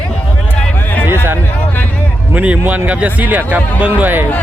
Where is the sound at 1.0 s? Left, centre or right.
Right.